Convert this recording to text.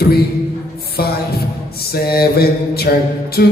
3, 5, 7, turn. 2.